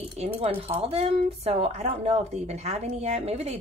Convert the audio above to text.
Anyone haul them, so I don't know if they even have any yet. Maybe they